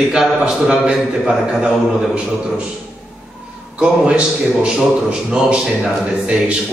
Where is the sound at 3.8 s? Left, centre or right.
Centre.